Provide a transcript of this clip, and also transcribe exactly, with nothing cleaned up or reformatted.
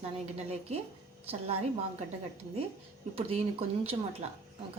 గిన్నెలోకి చల్లారి బాగా గడ్డ కట్టింది. ఇప్పుడు దీన్ని కొంచెం అట్లా.